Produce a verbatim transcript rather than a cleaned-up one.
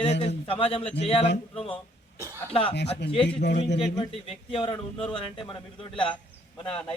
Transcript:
ఏదైతే సమాజంలో చేయాలనుకుంటున్నామో అట్లా అది చేసి చూపించేటువంటి వ్యక్తి ఎవరైనా ఉన్నారు అని అంటే మన మిరుదొడ్డిలా మన.